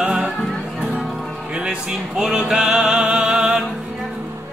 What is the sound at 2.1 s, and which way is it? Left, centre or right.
Music, centre.